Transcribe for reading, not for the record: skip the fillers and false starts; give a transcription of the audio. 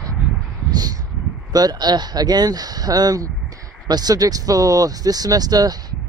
But again, my subjects for this semester.